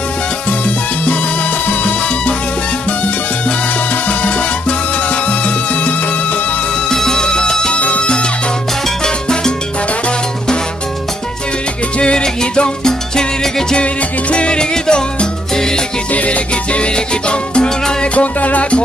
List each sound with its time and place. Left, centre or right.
1.7 s salsa music: left
6.9 s music: centre
7.8 s music: left
9.0 s music: centre
12.0 s salsa music: left
14.3 s music: left
18.1 s music: left